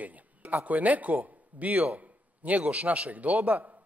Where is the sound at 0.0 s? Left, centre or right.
Right.